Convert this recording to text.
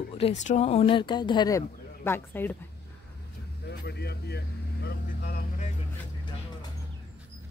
Restaurant owner का घर है बैक साइड में। बढ़िया भी है।